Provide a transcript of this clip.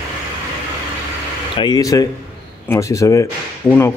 Ahí dice, a ver si se ve, 1.